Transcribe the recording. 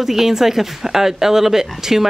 He gains like a little bit too much.